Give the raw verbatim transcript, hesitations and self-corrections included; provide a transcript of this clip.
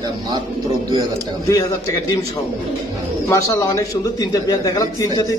মাত্র দুই হাজার টাকা। দুই হাজার টাকা ডিম সহ। মাশাআল্লাহ অনেক সুন্দর তিনটা পেয়ার দেখালাম, তিনটাতে।